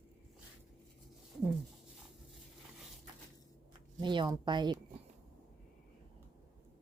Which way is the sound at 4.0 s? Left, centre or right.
Centre.